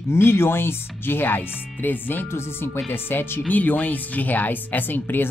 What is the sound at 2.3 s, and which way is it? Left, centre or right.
Speech, left.